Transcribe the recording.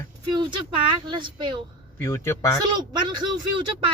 ฟิวเจอร์พาร์คและสเปล ฟิวเจอร์พาร์ค สรุปมันคือฟิวเจอร์พาร์ค.